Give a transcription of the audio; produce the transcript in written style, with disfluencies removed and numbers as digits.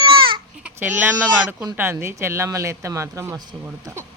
చెల్లమ్మ పడుకుంటుంది. చెల్లమ్మ లేస్తే మాత్రం మస్తు కొడతా.